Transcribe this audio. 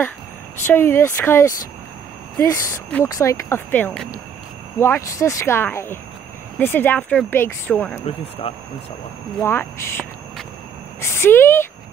Show you this because this looks like a film. Watch the sky. This is after a big storm. We can stop. We can stop walking. Watch. See?